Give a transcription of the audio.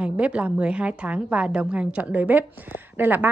Hành bếp là 12 tháng và đồng hành trọn đời bếp. Đây là ba.